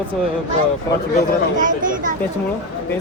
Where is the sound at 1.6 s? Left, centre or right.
Right.